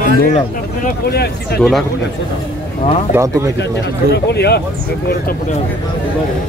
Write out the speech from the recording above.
2 लाख। 2 लाख रुपए। दांतों में कितना है?